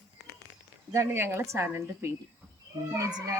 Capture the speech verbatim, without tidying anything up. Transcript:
ഇതാണ് ഞങ്ങളെ ചാനലിന്റെ പേര്, നിജ്ല.